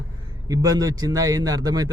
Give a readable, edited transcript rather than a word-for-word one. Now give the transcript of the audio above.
ఇబ్బంది వచ్చిందా ఏంది అర్థమైతే.